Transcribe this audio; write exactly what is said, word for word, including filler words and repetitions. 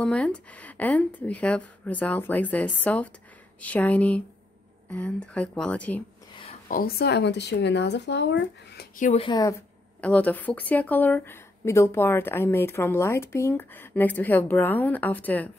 Element, and we have result like this, soft, shiny and high quality. Also, I want to show you another flower. Here we have a lot of fuchsia color. Middle part I made from light pink. Next we have brown, after